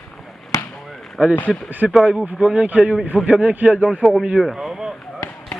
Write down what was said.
Allez, séparez-vous, faut qu'il y en ait un qui aille, faut qu'il y en ait un qui aille dans le fort au milieu là.